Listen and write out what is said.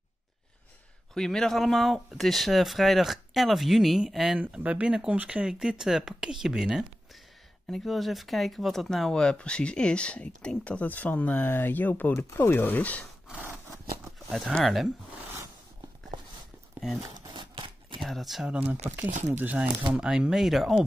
Goedemiddag allemaal, het is vrijdag 11 juni en bij binnenkomst kreeg ik dit pakketje binnen. En ik wil eens even kijken wat dat nou precies is. Ik denk dat het van Jopo de Pojo is, uit Haarlem. En ja, dat zou dan een pakketje moeten zijn van I Made.